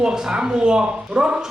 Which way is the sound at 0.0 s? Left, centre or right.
Right.